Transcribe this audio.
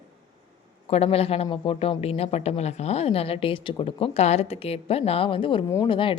குடமிளகாய் நம்ம போட்டோம் அப்படின்னா பட்டை மிளகாய் அது நல்லா டேஸ்ட்டு கொடுக்கும். காரத்துக்கு ஏற்ப நான் வந்து ஒரு 3 தான்.